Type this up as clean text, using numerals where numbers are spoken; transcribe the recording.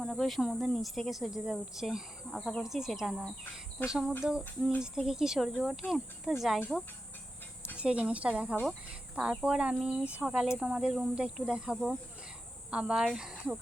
মনে করি সমুদ্রের নিচ থেকে সূর্যটা উঠছে, আশা করছি সেটা নয়। তো সমুদ্র নিচ থেকে কি সূর্য ওঠে? তো যাই হোক, সেই জিনিসটা দেখাবো। তারপর আমি সকালে তোমাদের রুমটা একটু দেখাবো। আবার।